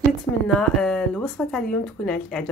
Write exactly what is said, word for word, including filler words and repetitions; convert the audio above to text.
نتمنى آه، الوصفة تاع اليوم تكون نالت.